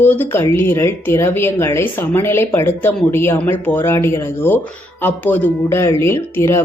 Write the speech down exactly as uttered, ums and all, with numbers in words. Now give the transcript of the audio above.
எப்போது கல்லீரல் திரவியங்களை சமநிலைப்படுத்த முடியாமல் போராடுகிறதோ அப்போது உடலில் திரவ.